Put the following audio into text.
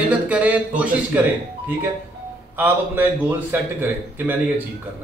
मेहनत करें, कोशिश करें, ठीक है। आप अपना एक गोल सेट करें कि मैंने ये अचीव करना।